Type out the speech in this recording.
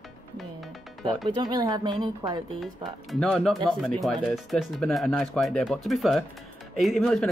Yeah, but we don't really have many quiet days, but No, not many quiet days. This has been a nice quiet day, but to be fair, even though it's been a